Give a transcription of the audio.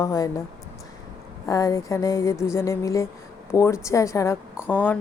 হয় না। আর এখানে এই যে দুজনে মিলে পড়ছে আর সারাক্ষণ।